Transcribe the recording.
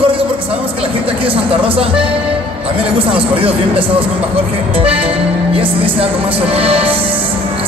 Corrido porque sabemos que la gente aquí de Santa Rosa también le gustan los corridos bien pesados, compa Jorge. Y eso dice algo más o menos.